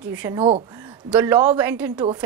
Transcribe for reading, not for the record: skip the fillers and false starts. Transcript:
हो। The law went into